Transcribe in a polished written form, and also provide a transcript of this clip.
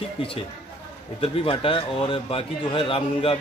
ठीक पीछे इधर भी बांटा है और बाकी जो है रामगंगा।